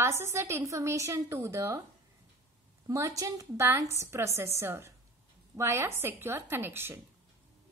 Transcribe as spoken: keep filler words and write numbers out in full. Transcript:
Passes that information to the merchant bank's processor via secure connection.